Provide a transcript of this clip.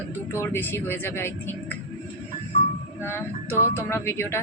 দুটোর বেশি হয়ে যাবে I think. তো তোমরা ভিডিওটা।